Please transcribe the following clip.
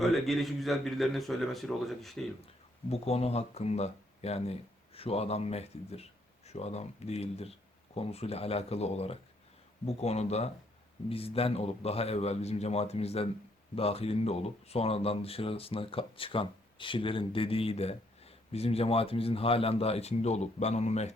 Öyle gelişi güzel birilerinin söylemesiyle olacak iş değil bu. Bu konu hakkında, yani şu adam Mehdi'dir, şu adam değildir konusuyla alakalı olarak bu konuda bizden olup daha evvel bizim cemaatimizden dahilinde olup sonradan dışarısına çıkan kişilerin dediği de bizim cemaatimizin halen daha içinde olup ben onu Mehdi